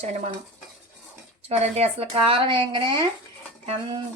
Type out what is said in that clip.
మనం చూడండి, అసలు కారం వేయగానే.